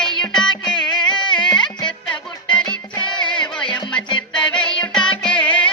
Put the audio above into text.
వెయ్యుటాకే చెత్త బుట్టలిచ్చే ఓయమ్మ చెత్త వెయ్యుటాకే.